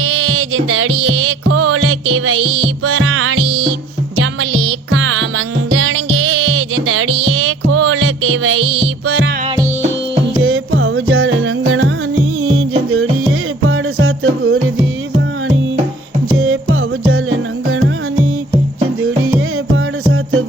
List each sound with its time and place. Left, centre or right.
0.0 s music: right
6.3 s music: right
10.4 s music: right
16.4 s music: right
19.7 s music: right